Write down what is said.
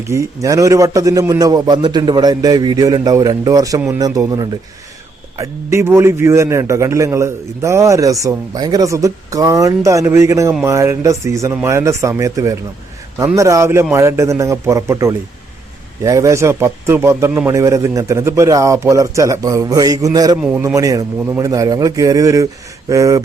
ഞാനൊരു വട്ടത്തിന്റെ മുന്നേ വന്നിട്ടുണ്ട് ഇവിടെ, എന്റെ വീഡിയോയിലുണ്ടാവും, 2 വർഷം മുന്നേ തോന്നുന്നുണ്ട്. അടിപൊളി വ്യൂ തന്നെ കേട്ടോ. കണ്ടില്ലേ നിങ്ങൾ? എന്താ രസം, ഭയങ്കര രസം. ഇത് കണ്ട് അനുഭവിക്കണമെങ്കിൽ മഴന്റെ സീസൺ, മഴന്റെ സമയത്ത് വരണം. നന്ന രാവിലെ മഴ ഉണ്ടെന്നുണ്ടെങ്കിൽ പുറപ്പെട്ടോളി. ഏകദേശം 10-12 മണി വരെ ഇത് ഇങ്ങനെ തന്നെ. ഇതിപ്പോൾ പുലർച്ചെ അല്ല, വൈകുന്നേരം 3 മണിയാണ്, 3 മണി 4. ഞങ്ങൾ കയറിയതൊരു.